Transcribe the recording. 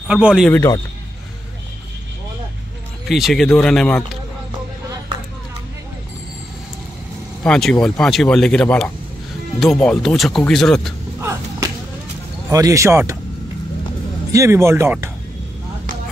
और बॉल ये भी डॉट। पीछे के 2 रन है मात्र। पांचवी बॉल लेके रबाड़ा। 2 बॉल 2 छक्कों की जरूरत। और ये शॉट, ये भी बॉल डॉट।